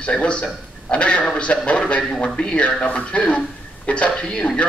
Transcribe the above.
Say, listen, I know you're 100% motivated, you want to be here. And number two, it's up to you. You're